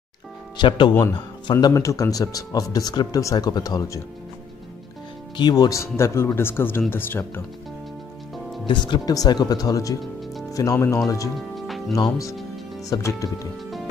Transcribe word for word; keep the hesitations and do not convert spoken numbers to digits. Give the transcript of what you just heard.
Chapter one. Fundamental Concepts of Descriptive Psychopathology. Keywords that will be discussed in this chapter: Descriptive psychopathology, phenomenology, norms, subjectivity.